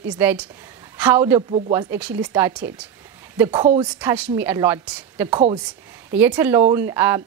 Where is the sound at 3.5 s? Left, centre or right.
Centre.